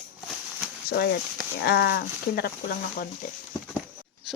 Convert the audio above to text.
So, ayan. Kinarap ko lang ng konti. So,